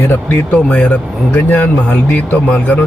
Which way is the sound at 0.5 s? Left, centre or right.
Centre.